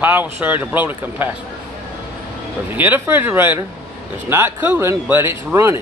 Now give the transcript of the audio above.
Power surge or blow the capacitor. So if you get a refrigerator, it's not cooling, but it's running.